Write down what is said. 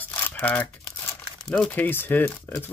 Pack. No case hit.